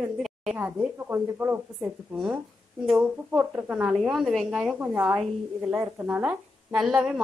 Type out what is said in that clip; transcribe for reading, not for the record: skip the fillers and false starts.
வந்து வேகாது. இப்போ கொஞ்சம் போல் உப்பு சேர்த்துக்குவோம். இந்த உப்பு போட்டிருக்கனாலையும் அந்த வெங்காயம் கொஞ்சம் ஆயில் இதெல்லாம் இருக்கனால நல்லாவே.